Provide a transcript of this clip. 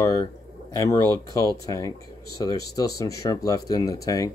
Our emerald cull tank. So there's still some shrimp left in the tank.